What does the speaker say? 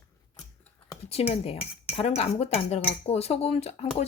부치면 돼요. 다른 거 아무것도 안 들어갔고 소금 한 꼬집.